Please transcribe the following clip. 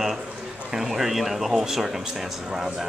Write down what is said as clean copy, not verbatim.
And where, you know, the whole circumstances around that.